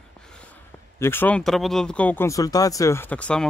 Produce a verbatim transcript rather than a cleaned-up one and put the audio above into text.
Якщо вам треба додаткову консультацію, так само.